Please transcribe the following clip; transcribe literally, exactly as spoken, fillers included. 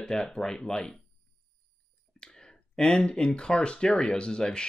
That bright light. And in car stereos, as I've